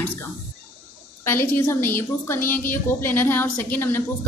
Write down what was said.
का। पहली चीज़ हमने ये प्रूफ करनी है कि ये कोप्लेनर है और सेकंड हमने प्रूफ।